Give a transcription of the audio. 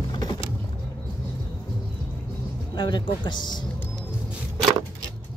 Abre cocas.